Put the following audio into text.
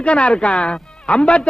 இருக்கான். 50.